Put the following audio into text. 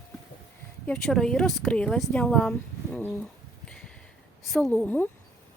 Я вчора її розкрила, зняла солому.